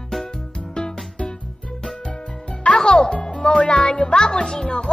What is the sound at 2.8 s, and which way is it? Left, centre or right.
Music, centre.